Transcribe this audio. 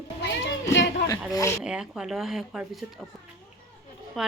আৰু এয়া খোৱা লোৱা শেষ হোৱাৰ পিছত খোৱা।